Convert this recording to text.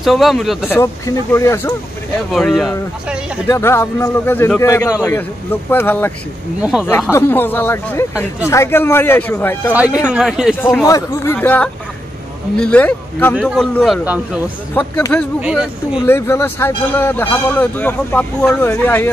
চবা মুঠতে। চবখিনি কৰি আছো। বঢ়িয়া। এতিয়া ধৰা আপোনালোকে যেনেকে এটা কৰি আছে, লগ পাই ভাল লাগছে। মজা। একদম মজা লাগছে। চাইকেল মাৰি আহিছো ভাই। চাইকেল মাৰি আহিছো। সময় সুবিধা মিলে কামটো কৰিলো আৰু। কামটো কৰিছো। ফটকে ফেচবুকটো ওলাই পেলাই চাই পেলাই দেখা পালো এইটো দেখোন পাপু আৰু হেৰি আহি।